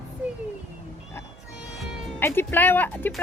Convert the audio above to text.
ไอ้ที่แปลว่าที่แปล